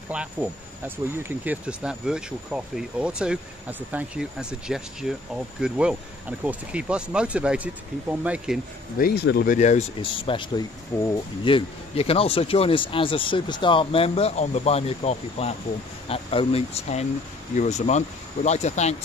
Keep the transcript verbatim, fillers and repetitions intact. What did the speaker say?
Platform. That's where you can gift us that virtual coffee or two as a thank you, as a gesture of goodwill. And of course, to keep us motivated to keep on making these little videos, especially for you. You can also join us as a superstar member on the Buy Me a Coffee platform at only ten euros a month. We'd like to thank